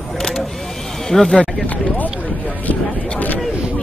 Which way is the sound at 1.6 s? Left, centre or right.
Left.